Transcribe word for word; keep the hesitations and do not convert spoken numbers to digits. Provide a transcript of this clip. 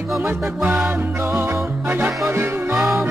Como este cuando haya podido un hombre.